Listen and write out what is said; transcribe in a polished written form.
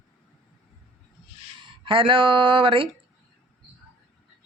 Hello പറ.